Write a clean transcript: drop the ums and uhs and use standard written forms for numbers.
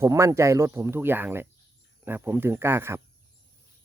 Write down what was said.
ผมมั่นใจรถผมทุกอย่างแหละ นะผมถึงกล้าขับ